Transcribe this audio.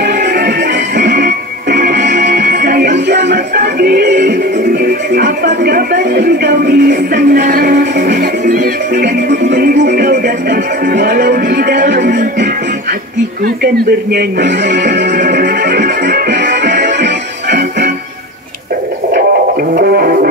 Sayang selamat pagi, apa kabar engkau di sana? Kan ku tunggu kau datang, walau di dalam mimpi hatiku kan bernyanyi.